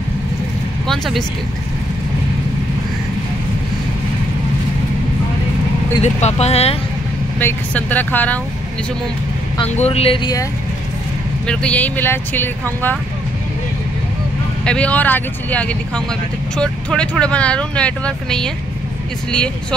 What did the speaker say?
कौन सा बिस्किट? इधर पापा हैं, मैं एक संतरा खा रहा हूँ, निशु अंगूर ले रही है। मेरे को यही मिला है, छील के खाऊंगा। अभी और आगे चलिए, आगे दिखाऊंगा। अभी तो थोड़े थोड़े बना रहा हूँ, नेटवर्क नहीं है इसलिए।